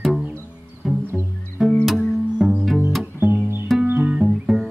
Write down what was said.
(no speech)